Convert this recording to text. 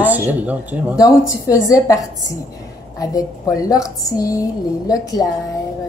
Dont tu faisais partie, avec Paul Lortie, les Leclerc,